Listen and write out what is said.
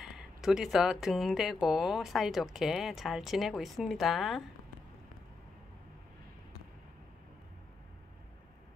둘이서 등대고 사이좋게 잘 지내고 있습니다.